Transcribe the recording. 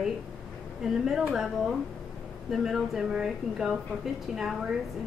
In the middle level, the middle dimmer, it can go for 15 hours.